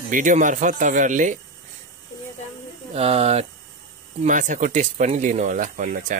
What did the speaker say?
Video मार्फत तपाईहरुले माछाको टेस्ट पनि लिनुहोला भन्न चाहन्छु।